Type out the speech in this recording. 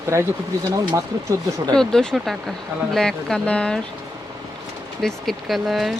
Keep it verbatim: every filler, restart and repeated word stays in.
প্রাইসও খুব রিজনেবল, মাত্র চোদ্দোশো টাকা। চোদ্দোশো টাকা। Black colour, biscuit colour.